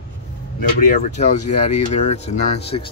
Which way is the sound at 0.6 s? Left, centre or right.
Left.